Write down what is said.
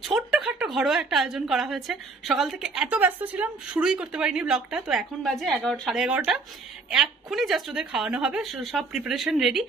ছোট্টখাট্ট ঘরোয়া একটা আয়োজন করা হয়েছে। সকাল থেকে এত ব্যস্ত ছিলাম, শুরুই করতে পারিনি ব্লগটা। তো এখন বাজে 11, 11:30, এক্ষুনি জাস্ট ওদের খাওয়ানো হবে, সব প্রিপারেশন রেডি।